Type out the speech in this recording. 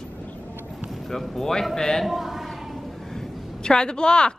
Good boy, Finn. Try the block.